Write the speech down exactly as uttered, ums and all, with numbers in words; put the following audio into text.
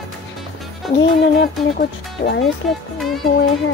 ये इन्होंने अपने कुछ टॉयज रखे हुए हैं।